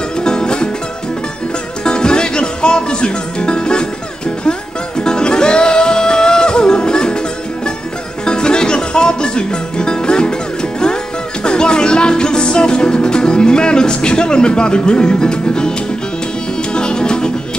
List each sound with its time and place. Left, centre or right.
0.2 s music: left
1.9 s music: left
16.7 s music: left